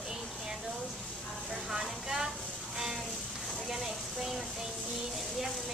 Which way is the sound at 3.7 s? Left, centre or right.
Centre.